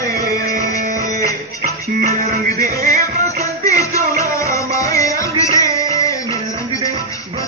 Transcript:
मेरा रंग दे बसंती चोला माए रंग दे, मेरा रंग दे।